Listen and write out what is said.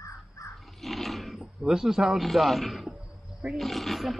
This is how it's done. Pretty simple.